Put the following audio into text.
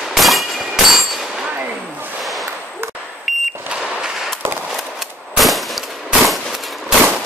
Nice.